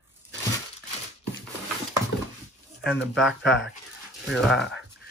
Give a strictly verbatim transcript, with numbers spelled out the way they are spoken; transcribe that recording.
And the backpack. Look at that.